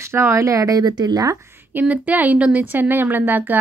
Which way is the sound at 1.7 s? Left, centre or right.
Right.